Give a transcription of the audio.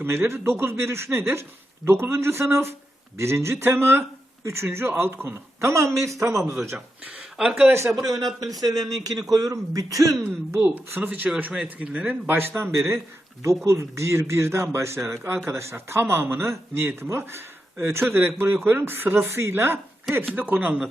Kümeleri. 9-1-3 nedir? 9. sınıf, 1. tema, 3. alt konu. Tamam mıyız? Tamamız hocam. Arkadaşlar buraya oynatma listelerinin linkini koyuyorum. Bütün bu sınıf içi ölçme etkinliklerin baştan beri 9-1-1'den başlayarak arkadaşlar tamamını niyetim o. Çözerek buraya koyuyorum. Sırasıyla hepsinde konu anlatacağım.